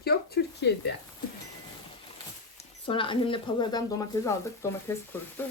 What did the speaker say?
Yok Türkiye'de. Sonra annemle pazardan domates aldık. Domates kurusu.